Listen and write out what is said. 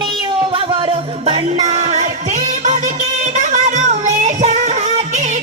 ಬಣ್ಣ ಹಚ್ಚಿ ಬದುಕಿದವರು, ವೇಷ ಹಾಕಿ.